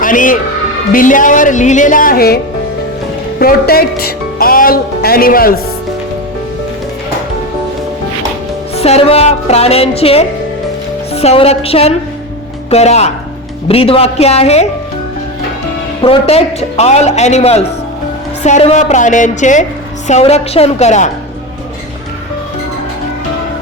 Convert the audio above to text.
आणि बिल्ल्यावर लिहिलेलं आहे, "protect all animals", सर्व प्राण्यांचे संरक्षण करा. ब्रीदवाक्य आहे, "protect all animals", सर्व प्राण्यांचे संरक्षण करा.